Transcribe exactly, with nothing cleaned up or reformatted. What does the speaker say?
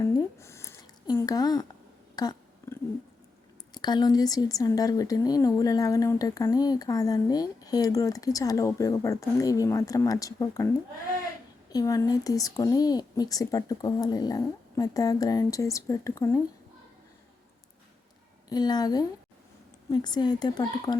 ఇంకా క కలోంజీ సీడ్స్ అంటారు వీటిని. నువ్వుల లాగానే ఉంటాయి కానీ కాదండి, హెయిర్ గ్రోత్కి చాలా ఉపయోగపడుతుంది. ఇవి మాత్రం మర్చిపోకండి. ఇవన్నీ తీసుకొని మిక్సీ పట్టుకోవాలి. ఇలాగ మెత్తగా గ్రైండ్ చేసి పెట్టుకొని ఇలాగే మిక్సీ అయితే పట్టుకొని.